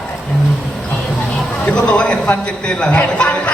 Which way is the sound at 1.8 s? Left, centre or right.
Centre.